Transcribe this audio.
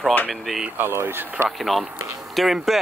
Priming the alloys, cracking on. Doing B.